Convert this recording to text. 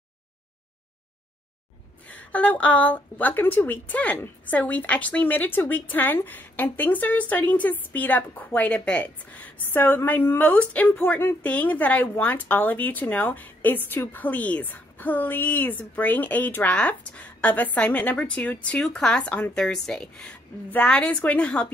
Hello all, welcome to week 10. So we've actually made it to week 10 and things are starting to speed up quite a bit. So my most important thing that I want all of you to know is to please, please bring a draft of assignment number 2 to class on Thursday. That is going to help